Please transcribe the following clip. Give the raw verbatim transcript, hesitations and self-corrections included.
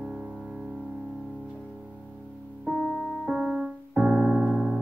(no speech)